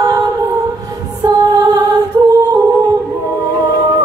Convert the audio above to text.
Sanctum.